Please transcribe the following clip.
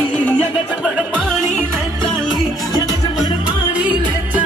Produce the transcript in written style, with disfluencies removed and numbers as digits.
या गज भर पानी ले चाली, या गज भर पानी ले।